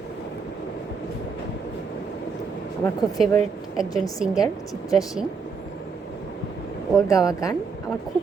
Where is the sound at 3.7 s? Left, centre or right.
Centre.